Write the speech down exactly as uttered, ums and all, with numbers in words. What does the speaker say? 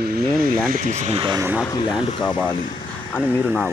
నేను ఈ ల్యాండ్ తీసుకుంటాను, నాకు ఈ ల్యాండ్ కావాలి అని మీరు నా.